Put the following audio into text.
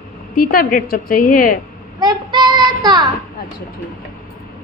तीता bread chop चाहिए? मैं पहले था। अच्छा ठीक है।